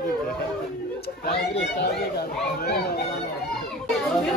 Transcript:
Təbrik, təbrik.